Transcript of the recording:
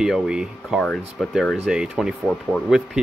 PoE cards, but there is a 24 port with